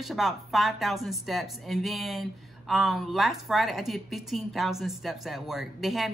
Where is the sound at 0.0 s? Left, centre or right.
Centre.